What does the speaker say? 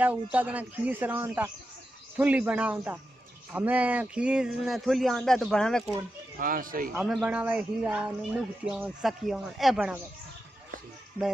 होता जना खीस रांधता, थुली बनावता। हमें खीस ने थुलियां बे तो बनावे कोन। हाँ, सही। हमें बनावे हीरा ने नुकतियां, सखियां, ए बनावे। सही।